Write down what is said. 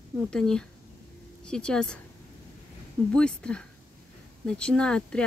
Вот они сейчас быстро начинают прятаться.